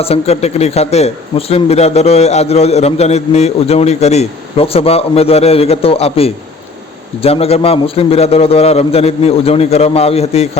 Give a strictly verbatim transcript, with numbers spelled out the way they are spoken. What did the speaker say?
શંકર ટેકરી ખાતે મુસ્લિમ બિરાદરોએ આજરોજ રમજાન ઈદની ઉજવણી કરી. લોકસભા ઉમેદવારે વિગતો આપી. જામનગરમાં મુસ્લિમ બિરાદરો દ્વારા રમજાન ઈદની ઉજવણી કરવામાં આવી હતી.